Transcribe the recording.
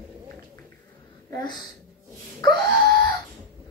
Lad os gå!